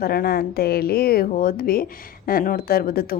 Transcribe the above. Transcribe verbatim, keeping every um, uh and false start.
ಬರೋಣ ಅಂತ ಹೇಳಿ ಹೋದ್ವಿ. ನೋಡ್ತಾ ಇರ್ಬೋದು.